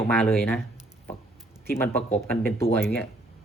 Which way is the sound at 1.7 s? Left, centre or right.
Centre.